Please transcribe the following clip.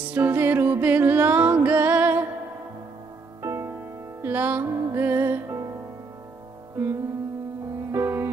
A little bit longer, longer.